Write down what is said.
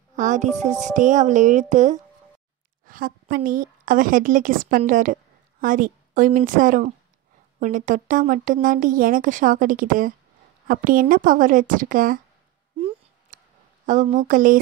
ஆதி சிரிச்சிட்டே அவளை இழுத்து ஹக் பண்ணி அவள் ஹெட்டில் கிஸ் பண்ணுறாரு. ஆதி, ஒய் மின்சாரம், உன்னை தொட்டால் மட்டும்தாண்டி எனக்கு ஷாக் அடிக்குது. அப்படி என்ன பவர் வச்சுருக்க? ம்? அவள் மூக்கை.